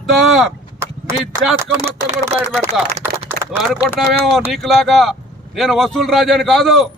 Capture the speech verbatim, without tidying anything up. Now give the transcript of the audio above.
నీ జాతకం మొత్తం కూడా బయట పెడతా. నువ్వు అనుకుంటున్నావేమో నీకులాగా నేను వసూలు రాజాని కాదు.